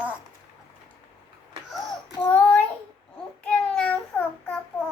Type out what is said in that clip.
โอ้ย เครื่องน้ำหกกระป๋